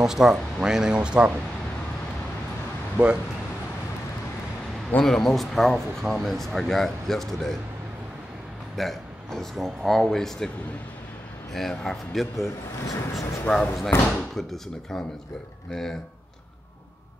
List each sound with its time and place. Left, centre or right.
0.0 s speech: centre
3.0 s speech: centre
5.0 s speech: centre
8.7 s speech: centre
11.5 s speech: centre
12.8 s speech: left
13.8 s speech: left
14.3 s speech: centre